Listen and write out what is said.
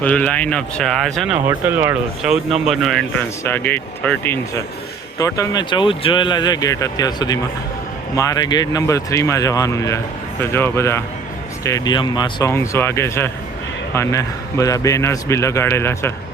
બધું line up છે. આ છે ને હોટલવાળું 14 નંબરનું એન્ટ્રન્સ છે. આ ગેટ 13 છે. ટોટલ મેં 14 જોયેલા છે ગેટ અત્યાર સુધીમાં. મારે ગેટ નંબર 3માં જવાનું છે. તો જો, બધા સ્ટેડિયમમાં સોંગ્સ વાગે છે અને બધા બેનર્સ બી લગાડેલા છે.